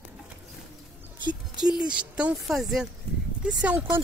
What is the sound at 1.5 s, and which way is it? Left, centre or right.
Speech, centre.